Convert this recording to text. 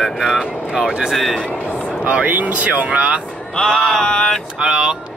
人呢，哦，就是哦英雄啦，嗨，Hello。